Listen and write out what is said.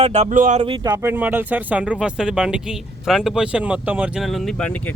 WRV top end model sir. Sun roof వస్తుంది బండికి. Front position మొత్తం ఒరిజినల్ ఉంది బండికి.